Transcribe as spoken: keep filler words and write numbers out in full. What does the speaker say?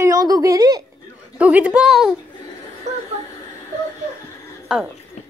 You wanna go get it? Go get the ball. Oh.